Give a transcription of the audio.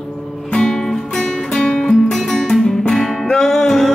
No.